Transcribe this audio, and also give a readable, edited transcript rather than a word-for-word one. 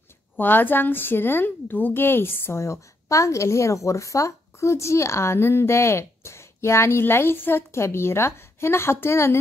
화장실은 두 개 있어요. 방 اللي هي الغرفة، 크지 않은데 يعني ليست كبيرة. هنا حطينا.